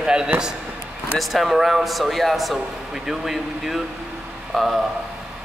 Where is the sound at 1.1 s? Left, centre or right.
Centre.